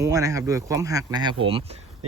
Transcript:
งัวนะครับ ด้วยความฮักนะครับผม